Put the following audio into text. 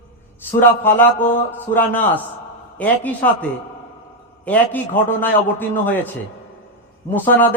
সূরা ফালাক ও সূরা নাস একই সাথে একই ঘটনায় অবতীর্ণ হয়েছে। মুসানাদে।